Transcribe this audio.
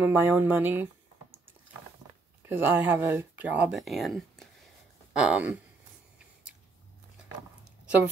Of my own money, because I have a job, and so.